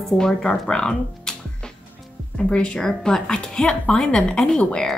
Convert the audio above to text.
4 dark brown, I'm pretty sure, but I can't find them anywhere.